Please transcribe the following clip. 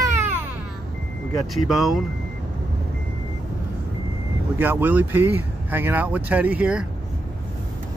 We got T-Bone. We got Willie P hanging out with Teddy here.